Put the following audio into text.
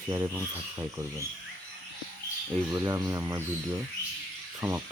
Share এবং subscribe করবেন। এই বলে আমি আমার ভিডিও সমাপ্ত।